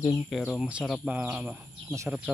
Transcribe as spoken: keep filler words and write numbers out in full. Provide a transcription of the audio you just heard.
Din, pero masarap uh, masarap sa.